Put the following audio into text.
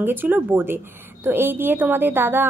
ছিল বোঁদে। তো এই দিয়ে তোমাদের দাদা।